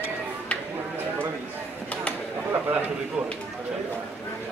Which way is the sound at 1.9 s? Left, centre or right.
Left.